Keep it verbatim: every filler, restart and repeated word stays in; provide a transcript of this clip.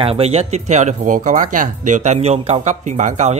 Hàng vê dét tiếp theo để phục vụ các bác nha, đều tem nhôm cao cấp phiên bản cao nhất.